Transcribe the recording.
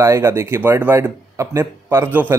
देखिए world wide अपने पर जो।